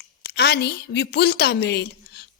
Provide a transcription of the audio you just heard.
आणि विपुलता मिळेल.